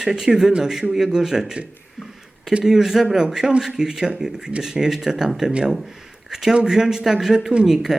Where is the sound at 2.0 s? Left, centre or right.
Centre.